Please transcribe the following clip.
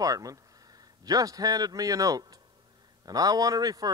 Department just handed me a note, and I want to refer.